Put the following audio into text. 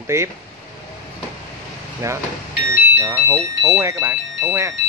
Tiếp. Đó. Đó, hú hú ha các bạn, hú ha.